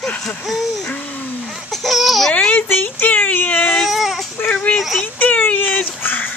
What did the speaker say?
Where is he? There he is. Where is he? There he is.